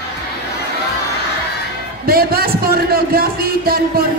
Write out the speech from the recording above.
Bebas pornografi dan pornografi.